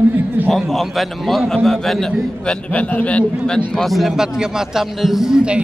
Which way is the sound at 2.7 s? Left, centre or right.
Left.